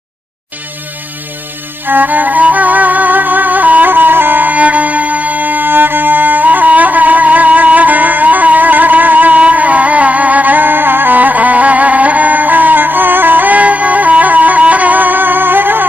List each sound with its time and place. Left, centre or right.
1.9 s music: right